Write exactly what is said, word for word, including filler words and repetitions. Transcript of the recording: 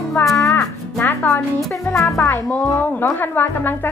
วา ณ ตอนนี้เป็นเวลาบ่ายโมง น้องธันวากำลังจะ